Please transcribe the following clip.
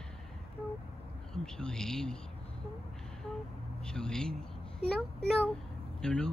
I'm so heavy. So heavy. No, no. No, no.